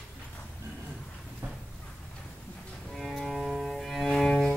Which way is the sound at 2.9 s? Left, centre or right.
Centre.